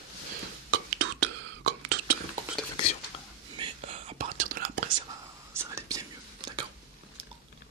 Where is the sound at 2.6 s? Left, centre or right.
Centre.